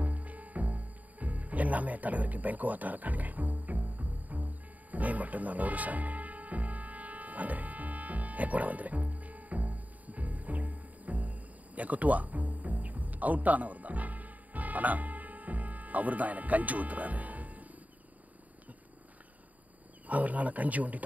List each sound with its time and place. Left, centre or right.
0.0 s music: right
20.1 s speech: right